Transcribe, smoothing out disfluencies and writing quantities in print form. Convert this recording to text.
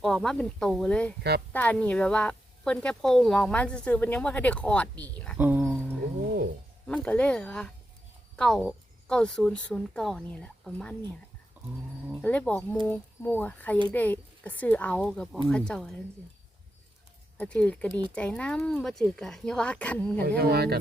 ออกมาเป็นโตเลย ครับ แต่อันนี้แบบว่าเพิ่นแค่โผล่หัวออกมาซื่อๆเพิ่นยังบ่ทันได้คลอดดีนะ อ๋อ โอ้ มันก็เลยแบบว่า9009นี่แหละประมาณนี้แหละ อ๋อ ก็เลยบอกหมู่หมู่ว่าใครอยากได้ก็ซื้อเอาก็บอกเขาเจ้าจังซี่ถ้าถือก็ดีใจนำบ่ถือก็อย่าว่ากันก็เลย อย่าว่ากัน